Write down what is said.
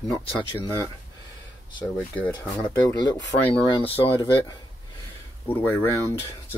Not touching that, so we're good. I'm going to build a little frame around the side of it, all the way round to